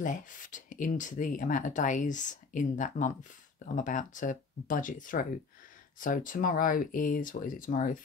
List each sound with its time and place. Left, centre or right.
0.0 s speech: left